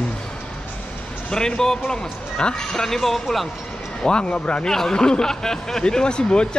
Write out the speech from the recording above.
Berani bawa pulang, Mas? Hah? Berani bawa pulang? Wah, nggak berani aku. Itu masih bocah.